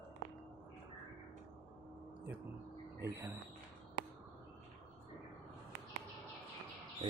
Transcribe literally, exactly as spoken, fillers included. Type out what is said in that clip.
দেখুন এইখানে।